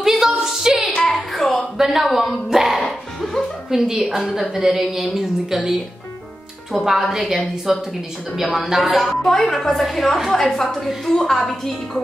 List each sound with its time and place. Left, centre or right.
0.0 s music: centre
1.1 s a sound: centre
1.8 s a woman's voice: centre
4.2 s a woman's voice: centre
4.6 s a woman's voice: centre